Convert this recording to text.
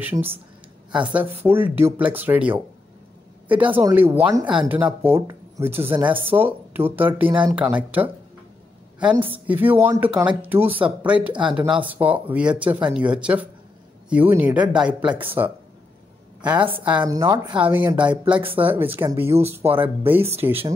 As a full duplex radio. It has only one antenna port, which is an SO239 connector. Hence, if you want to connect two separate antennas for VHF and UHF, you need a diplexer. As I am not having a diplexer which can be used for a base station,